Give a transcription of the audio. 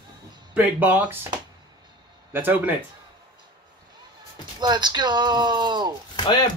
Big box. Let's open it. Let's go! Oh yeah,